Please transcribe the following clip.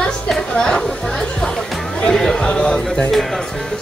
してるから。やりたいな。